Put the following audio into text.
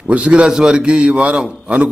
వృశ్చిక రాశి వారికి ఈ వారం